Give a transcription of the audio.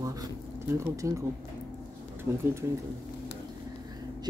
Tinkle, tinkle. Twinkle, twinkle.